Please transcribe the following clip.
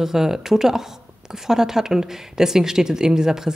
Tote auch gefordert hat. Und deswegen steht jetzt eben dieser